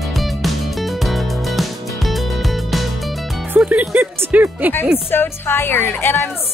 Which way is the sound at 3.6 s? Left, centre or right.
Right.